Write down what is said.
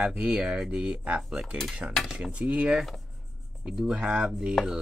Have here the application. As you can see here, we do have the